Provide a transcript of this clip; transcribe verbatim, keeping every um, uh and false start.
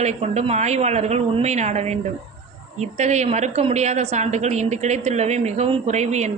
கொண்டும் ஆய்வாளர்கள் உண்மை நாட வேண்டும். இத்தகைய மறுக்க முடியாத சான்றுகள் இன்று கிடைத்துள்ளவை மிகவும் குறைவு.